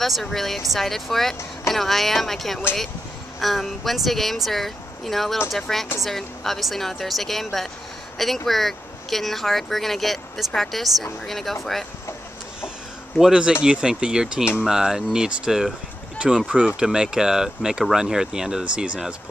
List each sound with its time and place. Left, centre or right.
0.0 s speech: centre
13.2 s speech: centre